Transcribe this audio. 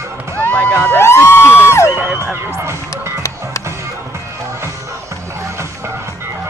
Oh my god, that's the cutest thing I've ever seen.